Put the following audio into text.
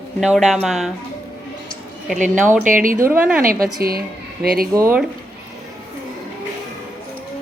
નવડામાં. એટલે 9 ટેડી દોરવાના ને પછી. Very good.